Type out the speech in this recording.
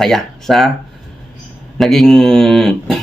Sa naging